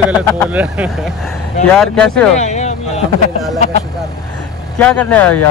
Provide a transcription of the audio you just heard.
गलत बोल रहे हैं। यार कैसे हो? अल्हम्दुलिल्लाह, अल्लाह का शुक्र। क्या करने आए हो?